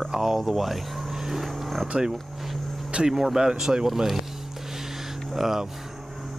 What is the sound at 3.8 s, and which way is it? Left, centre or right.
Speech, centre.